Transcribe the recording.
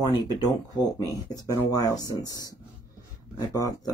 But don't quote me. It's been a while since I bought